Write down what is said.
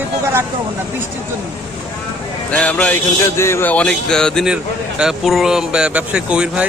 পোকার আক্রমণ না, বৃষ্টির জন্য। হ্যাঁ, আমরা এখানকার যে অনেক দিনের পুরো ব্যবসায়ী কবির ভাই।